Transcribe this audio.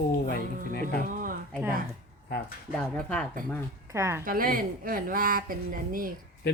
ไว้จังซี่นะครับ ไอ้ดาว ครับ ดาวนภาก็มา ค่ะ ก็เลยเอิ่นว่าเป็นอันนี้